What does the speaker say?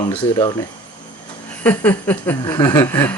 ซื่อดอกนี่